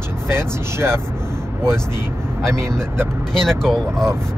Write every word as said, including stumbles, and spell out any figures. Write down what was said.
Fancy Chef was the, I mean, the, the pinnacle of